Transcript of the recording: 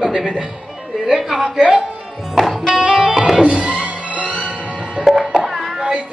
देबे जा। तेरे कहाँ के?